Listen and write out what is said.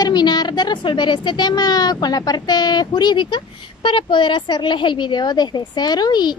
Terminar de resolver este tema con la parte jurídica para poder hacerles el video desde cero y